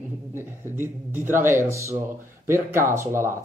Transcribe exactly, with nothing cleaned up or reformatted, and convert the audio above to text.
di, di traverso per caso la Lazio.